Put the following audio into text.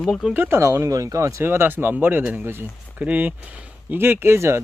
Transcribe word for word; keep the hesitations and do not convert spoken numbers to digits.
한번 끊겼다 나오는 거니까 제가 다시 만발해야 되는 거지. 그리 이게 깨져야.